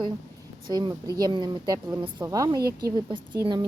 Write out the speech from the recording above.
Своїми приємними теплими словами, які ви постійно мені.